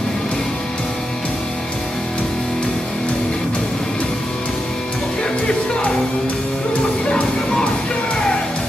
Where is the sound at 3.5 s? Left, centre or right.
Centre.